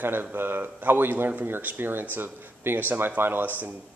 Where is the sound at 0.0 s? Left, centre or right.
Right.